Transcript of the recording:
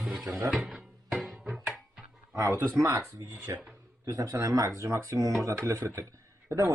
Wyciągasz. A, bo to jest max, widzicie. Tu jest napisane max, że maksimum można tyle frytek. Wiadomo,